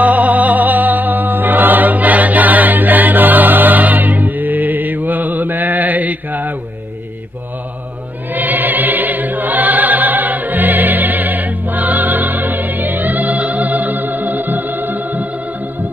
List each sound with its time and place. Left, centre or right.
0.0 s music: right
8.3 s music: right